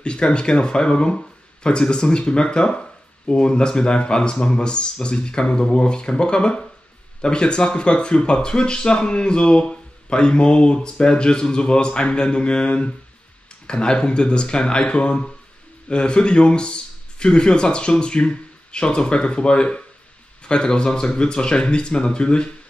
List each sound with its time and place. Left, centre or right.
0.0 s speech: left